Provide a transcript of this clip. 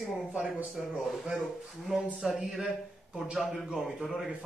Non fare questo errore, ovvero non salire poggiando il gomito, errore che